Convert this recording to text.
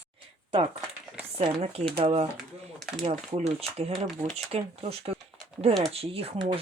Так, все, накидала я в кульочки грибочки. Трошки, до речі, їх можна.